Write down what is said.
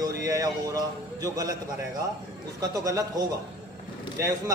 हो रही है या वो हो रहा, जो गलत भरेगा उसका तो गलत होगा, चाहे उसमें।